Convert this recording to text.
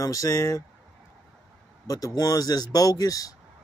What I'm saying? But the ones that's bogus,